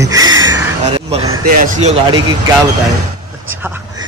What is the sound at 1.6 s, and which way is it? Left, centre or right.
Speech, right.